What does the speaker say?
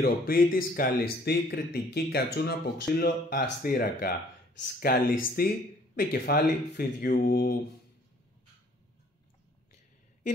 Χειροποίητη, σκαλιστή, κρητική κατσούνα από ξύλο αστύρακα. Σκαλιστή με κεφάλι φιδιού.